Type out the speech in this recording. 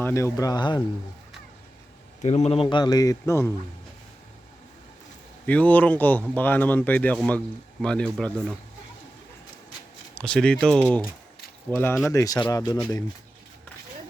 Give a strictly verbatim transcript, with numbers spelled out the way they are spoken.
Maniobrahan. Tingnan mo naman kaliit nun. Iuurong ko, baka naman pwede ako mag-maniobra doon. No? Kasi dito, wala na din, sarado na din.